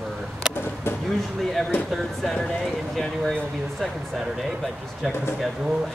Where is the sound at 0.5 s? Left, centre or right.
Left.